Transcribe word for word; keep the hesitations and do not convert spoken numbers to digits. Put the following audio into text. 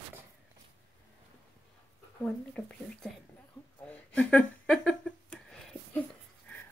One it appears dead now.